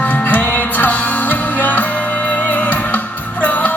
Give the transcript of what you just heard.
ให้ทำยังไง เพราะ